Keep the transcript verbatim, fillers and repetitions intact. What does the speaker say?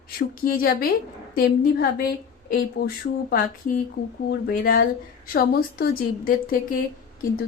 শুকিয়ে যাবে, তেমনিভাবে এই পশু পাখি কুকুর বেড়াল সমস্ত জীবদের থেকে কিন্তু।